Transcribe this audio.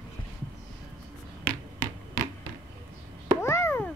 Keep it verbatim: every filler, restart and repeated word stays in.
Whoa.